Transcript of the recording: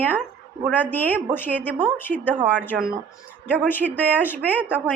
গুঁড়া দিয়ে বসিয়ে দেব সিদ্ধ হওয়ার জন্য। যখন সিদ্ধ হয়ে আসবে তখন।